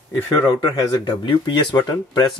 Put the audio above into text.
If your router has a WPS button, press